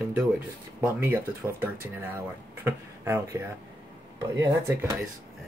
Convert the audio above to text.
Do it. Just bump me up to 12, 13 an hour. I don't care. But yeah, that's it, guys.